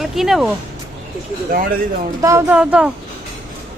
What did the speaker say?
কি নেবো? দাও দাও দাও।